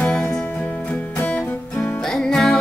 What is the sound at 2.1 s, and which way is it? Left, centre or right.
Music, centre.